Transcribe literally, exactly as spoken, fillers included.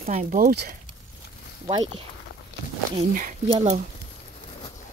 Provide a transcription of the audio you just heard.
Find both white and yellow.